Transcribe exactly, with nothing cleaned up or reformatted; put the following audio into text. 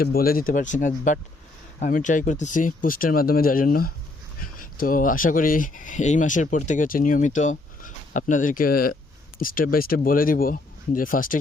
বলে দিতে পারছি না, বাট আমি ট্রাই করতেছি পোস্টের মাধ্যমে দেওয়ার জন্য। তো আশা করি এই মাসের পর থেকে হচ্ছে নিয়মিত আপনাদেরকে step by step বলে দিব যে ফার্স্টে।